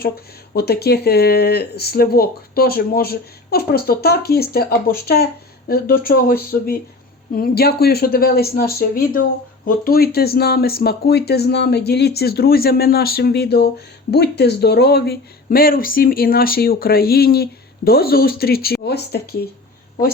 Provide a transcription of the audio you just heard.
Отаких сливок теж може просто так їсти або ще до чогось собі. Дякую, що дивились наше відео. Готуйте з нами, смакуйте з нами, діліться з друзями нашим відео. Будьте здорові, миру всім і нашій Україні. До зустрічі! Ось такий.